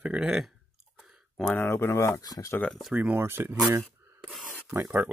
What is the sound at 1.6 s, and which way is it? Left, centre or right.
Speech, left.